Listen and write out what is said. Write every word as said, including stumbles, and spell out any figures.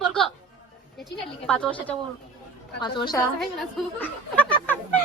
पोरग पाच वर्षाच्या वर, पाच वर्षा.